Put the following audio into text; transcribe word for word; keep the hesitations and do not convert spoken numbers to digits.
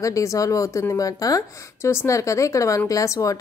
Dissolve అవుతుంది అన్నమాట. చూస్తున్నారు కదా, ఇక్కడ one glass water.